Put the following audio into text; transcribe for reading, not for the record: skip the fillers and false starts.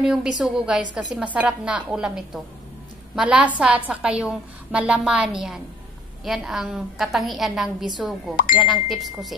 Yung bisugo guys, kasi masarap na ulam ito. Malasa at saka yung malaman yan. Yan ang katangian ng bisugo. Yan ang tips ko sa